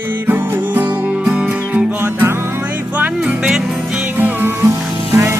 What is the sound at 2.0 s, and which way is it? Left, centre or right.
Music, right.